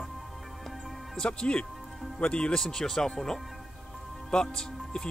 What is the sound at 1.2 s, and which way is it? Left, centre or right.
Speech, left.